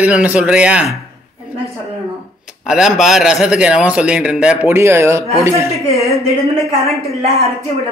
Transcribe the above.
ஒன்று சொல்றியா? என்ன சொல்லணும்? அதான்ப்பா ரசத்துக்கு என்னமோ சொல்லிட்டு இருந்த பொடி. ரசத்துக்கு திடீர்னு கரண்ட் இல்லை, அரைச்சி விட.